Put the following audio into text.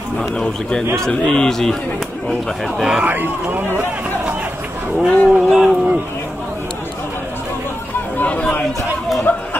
Martin Olds again, just an easy overhead there. Oh.